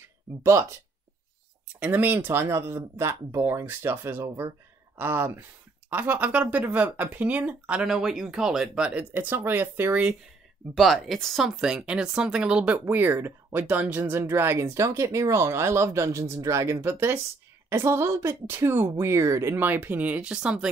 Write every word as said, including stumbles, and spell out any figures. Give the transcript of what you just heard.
But in the meantime, now that the, that boring stuff is over, um, I've got, I've got a bit of an opinion. I don't know what you would call it, but it, it's not really a theory, but it's something, and it's something a little bit weird with Dungeons and Dragons. Don't get me wrong, I love Dungeons and Dragons, but this is a little bit too weird, in my opinion. It's just something.